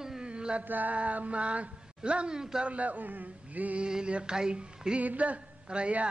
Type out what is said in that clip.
جملة ما لم تر لأم لي لخير دهر.